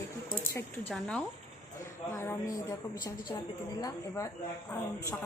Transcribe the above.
কী করছো একটু জানাও। আর আমি দেখো বিছানা টিছানা পেতে নিলাম। এবার সকাল।